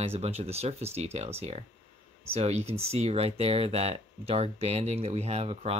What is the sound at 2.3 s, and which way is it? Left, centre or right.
Speech, right.